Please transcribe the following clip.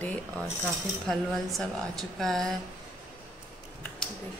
और काफ़ी फल वल सब आ चुका है।